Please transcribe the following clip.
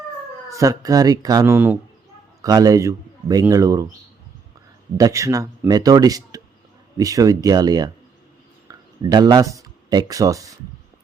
ಸರ್ಕಾರಿ ಕಾನೂನು ಕಾಲೇಜು, ಬೆಂಗಳೂರು. ದಕ್ಷಿಣ ಮೆಥೋಡಿಸ್ಟ್ ವಿಶ್ವವಿದ್ಯಾಲಯ, ಡಲ್ಲಾಸ್, ಟೆಕ್ಸಾಸ್.